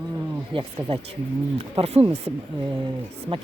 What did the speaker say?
Як сказати, парфуми смаки.